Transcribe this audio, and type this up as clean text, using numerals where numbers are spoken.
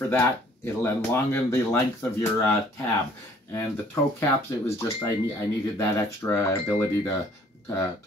For that, it'll elongate the length of your tab. And the toe caps, it was just I needed that extra ability to